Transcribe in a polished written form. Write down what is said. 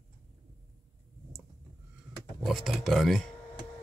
وافتح تاني.